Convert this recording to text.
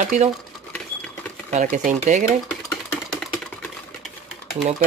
Rápido para que se integre y no.